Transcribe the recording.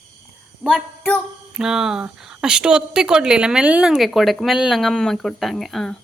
But. ಹಾಂ, ಅಷ್ಟು ಒತ್ತಿ ಕೊಡಲಿಲ್ಲ, ಮೆಲ್ಲಂಗೆ ಕೊಡಕ್ಕೆ, ಮೆಲ್ಲಂಗೆ ಅಮ್ಮ ಕೊಟ್ಟಂಗೆ. ಹಾಂ.